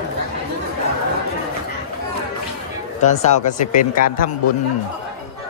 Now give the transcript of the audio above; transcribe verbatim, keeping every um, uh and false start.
ตอนเช้าก็สิเป็นการทำบุญ